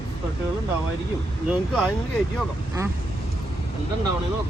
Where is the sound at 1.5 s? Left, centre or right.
Centre.